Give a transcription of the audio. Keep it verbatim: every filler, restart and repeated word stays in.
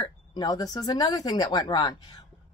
No, this was another thing that went wrong.